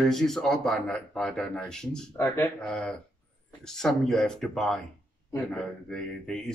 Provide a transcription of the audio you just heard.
Jerseys are by donations. Okay. Some you have to buy. You know, there.